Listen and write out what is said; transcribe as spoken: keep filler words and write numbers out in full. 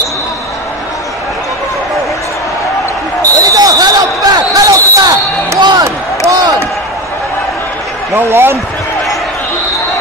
There you go. Head up the back. Head up the back. One, one. No one.